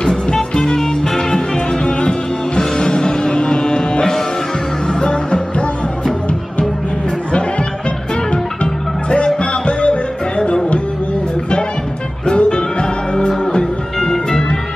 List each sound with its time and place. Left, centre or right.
0.0 s music: left
1.9 s music: left
9.4 s music: left
12.4 s music: left
13.9 s music: centre